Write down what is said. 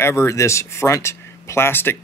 However, this front plastic